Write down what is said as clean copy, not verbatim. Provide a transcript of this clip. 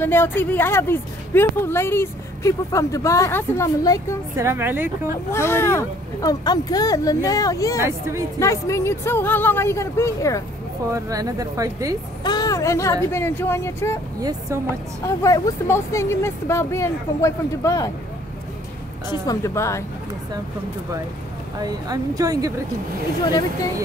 Lanell TV. I have these beautiful ladies, people from Dubai. Assalamu alaikum. Salam alaikum. Wow. How are you? I'm good, Linnell. Yeah. Nice to meet you. Nice meeting you too. How long are you going to be here? For another 5 days. Ah, and have you been enjoying your trip? Yes, so much. All right. What's the most thing you missed about being from away from Dubai? She's from Dubai. Yes, I'm from Dubai. I'm enjoying everything here. You enjoying everything?